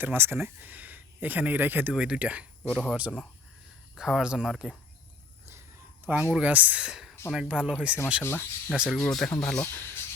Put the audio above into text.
মাঝখানে, এখানেই রেখে দেবো এই দুইটা বড় হওয়ার জন্য, খাওয়ার জন্য আর কি। তো আঙুর গাছ অনেক ভালো হয়েছে মাশাআল্লাহ, গাছের গ্রোথ এখন ভালো।